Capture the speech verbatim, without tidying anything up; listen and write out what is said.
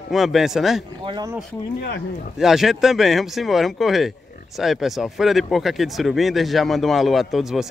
Uma benção, né? Olha no suíno e a gente. E a gente também, vamos embora, vamos correr. Isso aí, pessoal. Feira de Porco aqui de Surubim. Desde já mando um alô a todos vocês.